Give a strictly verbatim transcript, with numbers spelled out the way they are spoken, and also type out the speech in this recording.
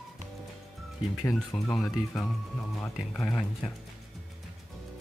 影片存放的地方，那我们把它点开看一下。